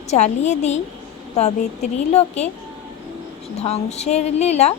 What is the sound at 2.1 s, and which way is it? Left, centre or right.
Speech, left.